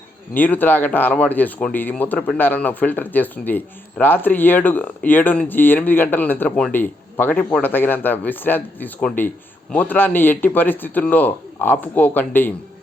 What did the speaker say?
నీరు త్రాగటం అలవాటు చేసుకోండి. ఇది మూత్రపిండాలను ఫిల్టర్ చేస్తుంది. రాత్రి 7 నుంచి 8 గంటలు నిద్రపోండి. పగటిపూట తగినంత విశ్రాంతి తీసుకోండి. మూత్రాన్ని ఎట్టి పరిస్థితుల్లో ఆపుకోకండి.